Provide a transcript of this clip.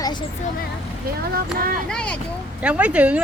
อะไรชุดเสื้อไหมนะเดี๋ยวรอบหน้าได้อะจู ยังไม่ถึง